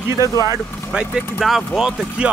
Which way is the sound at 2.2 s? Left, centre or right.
Centre.